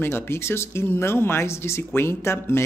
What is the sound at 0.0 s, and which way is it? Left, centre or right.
Speech, left.